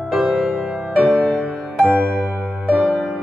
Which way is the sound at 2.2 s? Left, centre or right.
Right.